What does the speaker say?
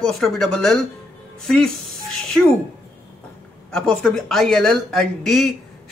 L, C. Shoe, apostrophe ILL, and D.